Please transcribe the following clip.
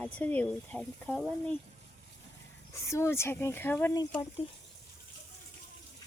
પાછું જ એવું થાય, ખબર નહીં શું છે, કંઈ ખબર નહીં પડતી.